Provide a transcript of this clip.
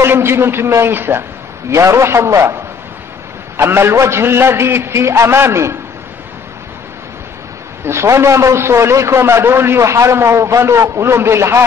Alimjibu Mtume Isa, ya ruha Allah, amma alwajhu alladhi fi amami, nswani amba usoleko madoli haramu uvando ulo mbele.